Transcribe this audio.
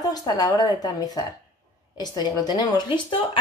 Hasta la hora de tamizar. Esto ya lo tenemos listo.